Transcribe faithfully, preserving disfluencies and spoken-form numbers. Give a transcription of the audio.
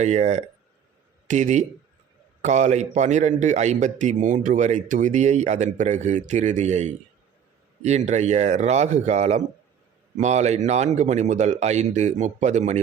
திதி காலை பனிரெண்டு ஐம்பத்தி மூன்று வரை துவிதியை, அதன் பிறகு திருதியை. இன்றைய ராகு காலம் மாலை நான்கு மணி முதல் ஐந்து முப்பது மணி.